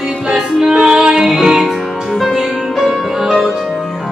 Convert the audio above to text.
Sleepless nights to think about you.